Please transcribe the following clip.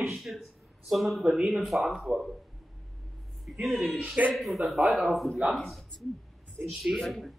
Sondern übernehmen Verantwortung. Beginnend in den Städten und dann bald auch auf dem Land entstehen.